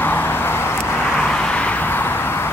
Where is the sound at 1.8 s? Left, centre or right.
Left.